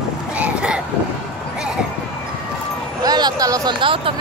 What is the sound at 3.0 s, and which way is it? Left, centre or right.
Vehicle, right.